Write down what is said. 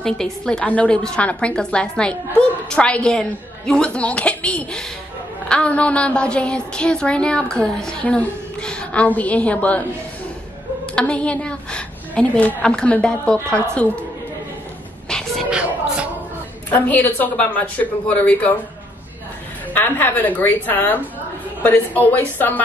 Think they slick. I know they was trying to prank us last night. Boop, try again. You wasn't gonna get me. I don't know nothing about JN's kids right now because, you know, I don't be in here, but I'm in here now. Anyway, I'm coming back for part 2. Madison out. I'm here to talk about my trip in Puerto Rico. I'm having a great time, but it's always somebody.